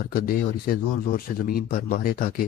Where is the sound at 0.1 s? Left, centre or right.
Left.